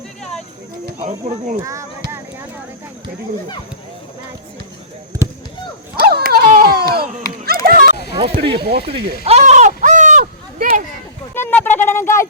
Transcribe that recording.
അവർക്ക് കൊടുക്കോളൂ, കയറ്റി കൊടുക്കും. Post അടിക്കേ, post അടിക്കേ. ഓ, ഓ, ദേ, എന്ന പ്രകടനം കാഴ്ച.